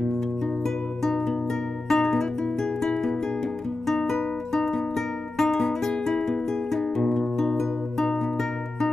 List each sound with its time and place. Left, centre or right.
1.0 s music: centre